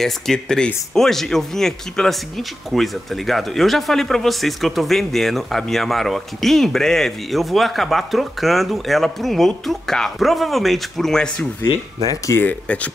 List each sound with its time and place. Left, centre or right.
0.0 s speech: centre
12.4 s speech: left